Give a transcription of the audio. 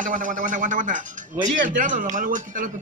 Aguanta, aguanta, aguanta, aguanta, aguanta. Sigue tirando, nomás le voy a quitar la.